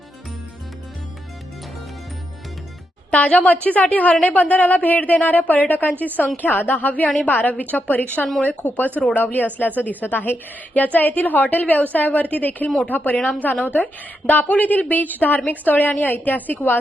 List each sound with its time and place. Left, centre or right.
3.1 s a woman's voice: left